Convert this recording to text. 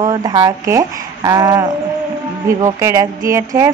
धा के भिगो के रख दिए थे।